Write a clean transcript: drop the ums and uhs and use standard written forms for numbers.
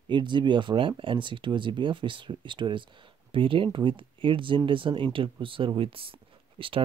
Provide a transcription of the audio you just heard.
8 GB of RAM and 64 GB of storage. Variant with 8th generation Intel processor with start.